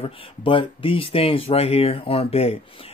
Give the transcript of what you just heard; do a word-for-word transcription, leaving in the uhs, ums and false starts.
But these things right here aren't big.